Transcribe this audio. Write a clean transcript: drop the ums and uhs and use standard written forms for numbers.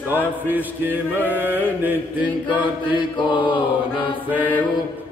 Τάφης κειμένη την κατ' εικόνα Θεού.